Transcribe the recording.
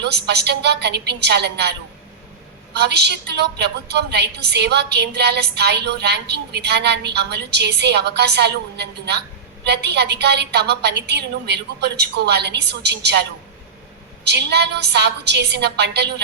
స్పష్టంగా కనిపించాలన్నారు. భవిష్యత్తులో ప్రభుత్వం రైతు సేవా కేంద్రాల స్థాయిలో ర్యాంకింగ్ విధానాన్ని అమలు చేసే అవకాశాలు ఉన్నందున ప్రతి అధికారి తమ పనితీరును మెరుగుపరుచుకోవాలని సూచించారు. జిల్లాలో సాగు చేసిన పంటలు.